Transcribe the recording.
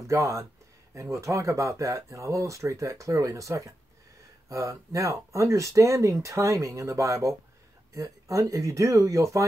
God, and we'll talk about that, and I'll illustrate that clearly in a second. Now, understanding timing in the Bible, if you do, you'll find